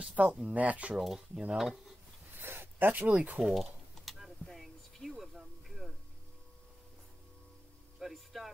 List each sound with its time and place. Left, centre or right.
0.0 s speech: centre
0.6 s speech: right
0.9 s speech: centre
2.3 s a sound: right
3.3 s typing: centre
8.1 s a sound: centre